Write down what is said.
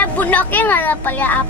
Bunda oke nggak ada.